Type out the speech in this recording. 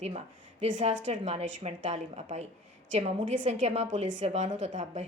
Disaster management તાલીમ અપાઈ, જેમાં મોટી સંખ્યામાં પોલીસ જવાનો તથા.